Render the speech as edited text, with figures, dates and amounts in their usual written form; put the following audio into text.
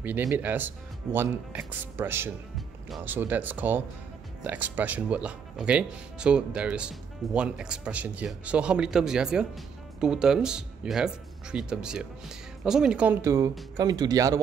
We name it as one expression. So that's called the expression word lah. Okay, so there is one expression here. So how many terms you have here? Two terms. You have three terms here. Now, so when you come into the other